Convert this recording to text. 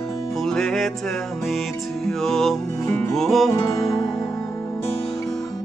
Pour l'éternité. Oh, oh.